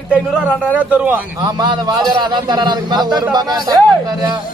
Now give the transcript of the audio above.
500 2000 தருவான். ஆமா, அந்த வாஜரா தான் தராரு. அதுக்கு மேல ஒரு ரூபாய் தராரு.